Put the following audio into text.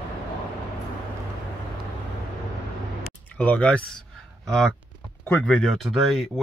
Hello guys, quick video today.